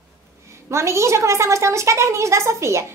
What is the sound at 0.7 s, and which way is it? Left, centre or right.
A woman's voice, right.